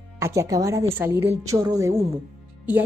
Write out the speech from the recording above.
a que acabara de salir el chorro de humo, y